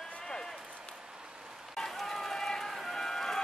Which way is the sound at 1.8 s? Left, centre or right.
Centre.